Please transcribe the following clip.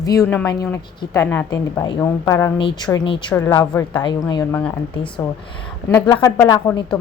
View naman yung nakikita natin, di ba? Yung parang nature, nature lover tayo ngayon, mga auntie. So, naglakad pala ako nito.